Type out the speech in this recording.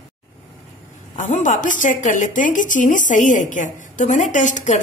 अब हम वापस चेक कर लेते हैं कि चीनी सही है क्या। तो मैंने टेस्ट कर